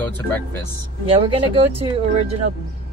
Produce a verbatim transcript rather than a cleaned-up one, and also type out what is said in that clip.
Go to breakfast. Yeah, we're gonna go to original.